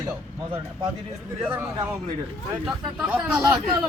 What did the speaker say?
মজা না পাতি। 2000 নামাও। লাগে।